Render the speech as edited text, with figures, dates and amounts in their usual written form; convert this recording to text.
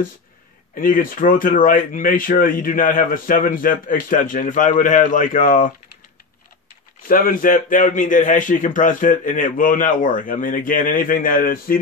And you can scroll to the right and make sure you do not have a 7-zip extension. If I would have had like a 7-zip, that would mean that it actually compressed it and it will not work. I mean, again, anything that is